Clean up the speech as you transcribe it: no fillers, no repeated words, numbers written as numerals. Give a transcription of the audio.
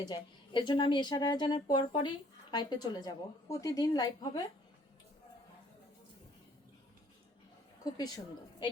যায়। এর জন্য আমি এশার আয়োজনের পরপরই লাইভে চলে যাব। প্রতিদিন লাইভ হবে, খুবই সুন্দর।